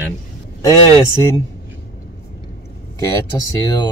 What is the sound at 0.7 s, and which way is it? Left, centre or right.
Speech, centre.